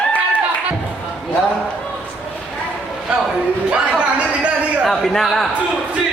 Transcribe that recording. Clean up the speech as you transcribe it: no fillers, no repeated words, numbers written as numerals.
อ้าวปิดหน้าแล้ว